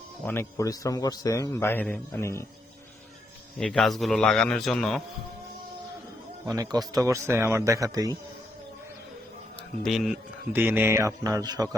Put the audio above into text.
অনেক পরিশ্রম করছে বাইরে, মানে এই গাছগুলো লাগানোর জন্য অনেক কষ্ট করছে আমার দেখাতেই। দিনে আপনার সকাল।